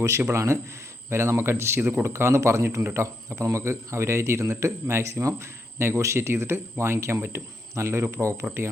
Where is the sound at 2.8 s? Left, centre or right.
Right.